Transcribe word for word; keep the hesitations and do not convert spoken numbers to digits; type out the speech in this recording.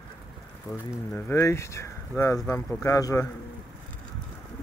Powinny wyjść. Zaraz Wam pokażę.